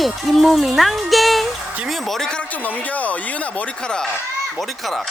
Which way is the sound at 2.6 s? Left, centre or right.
Left.